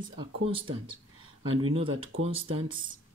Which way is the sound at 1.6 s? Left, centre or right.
Centre.